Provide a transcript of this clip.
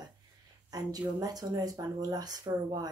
And your metal noseband will last for a while.